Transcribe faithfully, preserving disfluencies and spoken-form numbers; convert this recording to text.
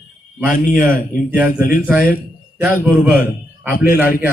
माननीय इम्तियाज जलील साहेब, त्याचबरोबर आपले लाडके.